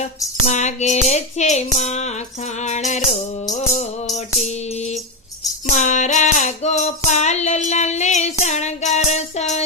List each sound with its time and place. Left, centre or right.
0.4 s music: left
5.6 s music: left